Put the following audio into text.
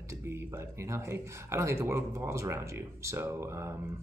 To be, but you know, hey, I don't think the world revolves around you. So.